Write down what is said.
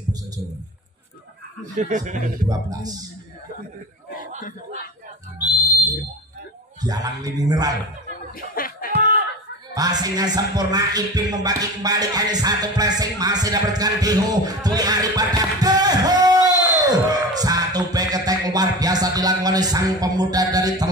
Bahasa Jawa. 10-12. Jalan mineral. Passingnya sempurna, Ipin membagi kembali kali satu pressing masih dapatkan Deho, Tuli Ari pada Deho. Satu back attack luar biasa dilakukan oleh sang pemuda dari.